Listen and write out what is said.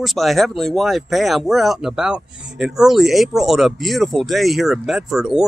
Course, my heavenly wife, Pam. We're out and about in early April on a beautiful day here in Medford,